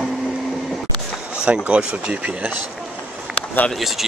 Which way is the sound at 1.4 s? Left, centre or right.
Right.